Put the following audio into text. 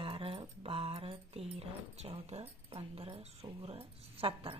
11, 12, 13, 14, 15, 16, 17।